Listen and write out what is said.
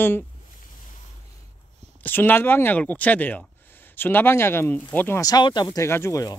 순나방약을 꼭 쳐야 돼요. 순나방약은 보통 한 4월달부터 해가지고요.